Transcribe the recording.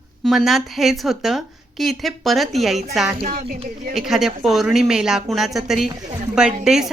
मनात हेच होतं की इथे परत यायचं आहे. एखाद्या पौर्णिमेला, कुणाचा तरी बड्डे.